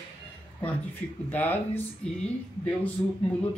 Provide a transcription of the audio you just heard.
Com as dificuldades, e Deus o acumulou.